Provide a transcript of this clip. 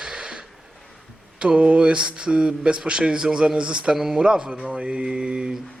To jest bezpośrednio związane ze stanem murawy. No i